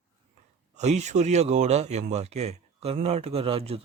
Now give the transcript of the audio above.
ಐಶ್ವರ್ಯ ಗೌಡ ಎಂಬಾಕೆ ಕರ್ನಾಟಕ ರಾಜ್ಯದ.